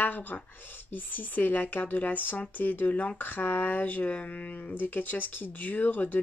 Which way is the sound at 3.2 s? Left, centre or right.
Left.